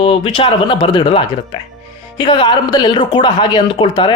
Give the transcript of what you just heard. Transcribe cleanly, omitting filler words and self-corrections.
ವಿಚಾರವನ್ನು ಬರೆದಿಡಲಾಗಿರುತ್ತೆ. ಹೀಗಾಗಿ ಆರಂಭದಲ್ಲಿ ಎಲ್ಲರೂ ಕೂಡ ಹಾಗೆ ಅಂದ್ಕೊಳ್ತಾರೆ.